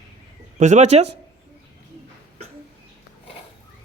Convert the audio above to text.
বুঝতে পারছিস?